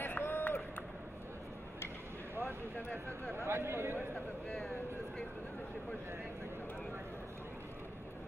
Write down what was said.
Ah, j'ai jamais fait vraiment. C'est pas loin, c'est à peu près 10-15 minutes, mais je sais pas le chemin exactement.